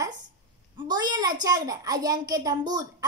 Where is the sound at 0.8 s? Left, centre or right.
Centre.